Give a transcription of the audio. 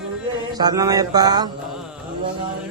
சரணமையப்பா.